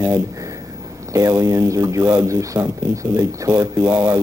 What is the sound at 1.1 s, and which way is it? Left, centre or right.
Speech, right.